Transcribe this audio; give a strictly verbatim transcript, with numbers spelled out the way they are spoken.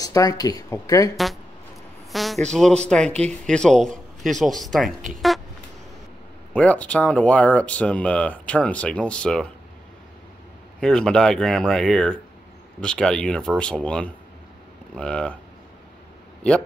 Stanky, okay? He's a little stanky. He's old. He's old stanky. Well, it's time to wire up some uh, turn signals, so here's my diagram right here. Just got a universal one. Uh, yep.